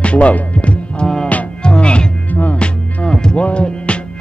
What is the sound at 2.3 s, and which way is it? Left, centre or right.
Music, left.